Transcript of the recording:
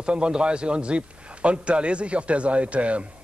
35 und 7. Und da lese ich auf der Seite